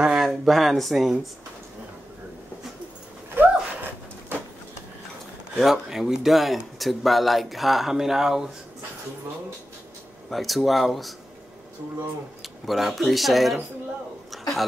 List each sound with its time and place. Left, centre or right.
0.2 s speech: centre
3.3 s a sound: right
5.6 s speech: centre
10.3 s speech: centre
12.4 s speech: centre
14.3 s a sound: centre